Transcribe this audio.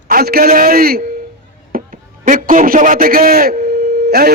আজকের এই বিক্ষোভ সভা থেকে এই।